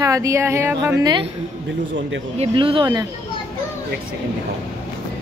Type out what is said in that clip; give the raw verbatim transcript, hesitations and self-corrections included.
दिया है अब हमने। ब्लू जोन देखो, ये ब्लू जोन है। एक सेकंड दिखाओ।